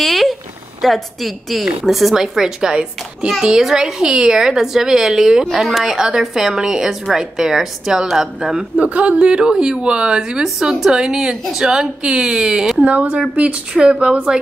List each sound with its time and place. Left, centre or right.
0.0 s a sound: centre
0.8 s a woman's voice: centre
8.7 s a woman's voice: right; by 12.7 s centre
12.7 s speech: right